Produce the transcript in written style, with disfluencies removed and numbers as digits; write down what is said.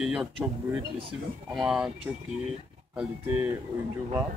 Yok çok büyük isim ama çok iyi kalite oyuncu var.